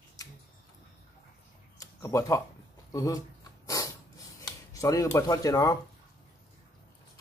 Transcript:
ကပၢၤထီၣ်, sorry ကပၢၤထီၣ်ကဲနီၤ.